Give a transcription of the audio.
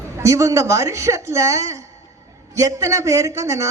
இவங்க வருஷத்துல எத்தனை பேருக்கு அந்த